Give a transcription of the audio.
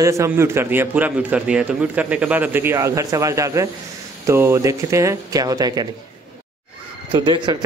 वजह से हम म्यूट कर दिए हैं, पूरा म्यूट कर दिए हैं। तो म्यूट करने के बाद अब देखिए घर से आवाज़ डाल रहे हैं, तो देखते हैं क्या होता है क्या नहीं। तो देख सकते।